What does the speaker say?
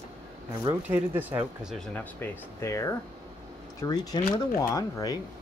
I rotated this out because there's enough space there to reach in with a wand, right?